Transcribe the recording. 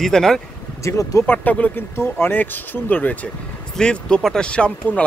Designer, যেগুলো দোপাট্টাগুলো কিন্তু অনেক সুন্দর রয়েছে, স্লিভ দোপাট্টা সম্পূর্ণ।